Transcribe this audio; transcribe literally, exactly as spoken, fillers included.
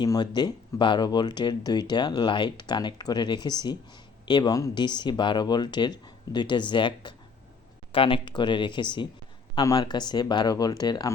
মধ্যে বারো ভোল্টের দুইটা লাইট কানেক্ট করে রেখেছি এবং ডিসি বারো ভোল্টের দুইটা জ্যাক কানেক্ট করে রেখেছি। আমার কাছে বারো ভোল্টের।